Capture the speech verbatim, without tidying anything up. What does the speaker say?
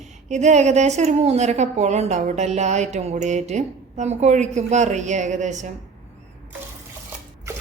ഇത് ഏകദേശം ഒരു മൂന്നര കപ്പോളം ഉണ്ടാവും കേട്ടോ, എല്ലാ ഐറ്റവും കൂടിയായിട്ട്. നമുക്ക് ഒഴിക്കുമ്പോൾ അറിയാം ഏകദേശം.